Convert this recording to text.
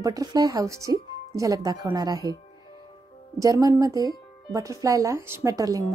Butterfly हाऊसची झलक दाखवणार आहे. जर्मनमध्ये बटरफ्लायला श्मेटरलिंग.